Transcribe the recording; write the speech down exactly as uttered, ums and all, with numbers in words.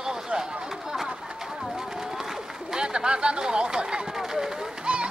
えー、パンさんの方が遅い。